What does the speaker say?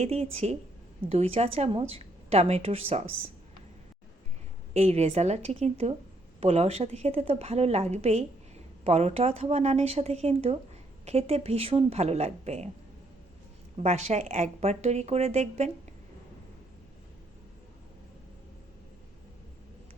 দিয়েছি 2 চা চামচ টমেটোর সস। এই রেজালাটি কিন্তু পোলাওর সাথে খেতে তো ভালো লাগবেই, পরোটা অথবা নানের সাথে কিন্তু খেতে ভীষণ ভালো লাগবে। বাসায় একবার তৈরি করে দেখবেন।